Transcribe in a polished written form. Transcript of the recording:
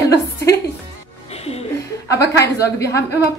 lustig. Aber keine Sorge, wir haben immer